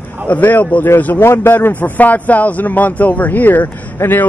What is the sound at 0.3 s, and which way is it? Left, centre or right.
Speech, left.